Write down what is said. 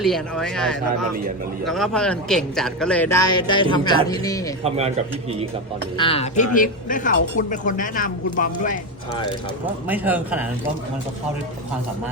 เรียนเอาง่ายๆ ใช่ แล้วก็ มาเรียนมาเรียน แล้วก็เผอิญเก่งจัดก็เลยได้ทำงานที่นี่ ทำงานกับพี่พีคครับตอนนี้ พี่พิกได้ข่าวคุณเป็นคนแนะนำคุณบอมด้วย ใช่ครับ ก็ไม่เชิงขนาดนั้นก็มันก็เข้าด้วยความสามารถ